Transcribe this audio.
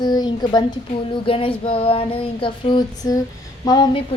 ఇంకా బంతి పూలు, గణేష్ భగవాన్, ఇంకా ఫ్రూట్స్. మా మమ్మీ.